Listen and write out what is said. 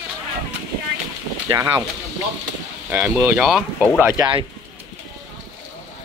Dạ không. Mưa gió phủ đời trai.